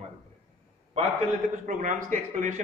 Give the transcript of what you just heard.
हमारे ऊपर। बात कर लेते हैं कुछ प्रोग्राम्स के एक्सप्लेनेशन।